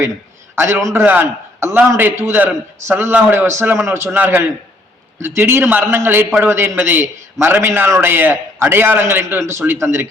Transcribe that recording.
வேண்டும். அதில் ஒன்றுதான் அல்லாஹ்வுடைய தூதர் ஸல்லல்லாஹு அலைஹி வஸல்லம் அவர்கள் சொன்னார்கள், இந்த திடீர் மரணங்கள் ஏற்படுவது என்பது மறுமை நாளுடைய அடையாளங்கள் என்று சொல்லி தந்திருக்கிறார்.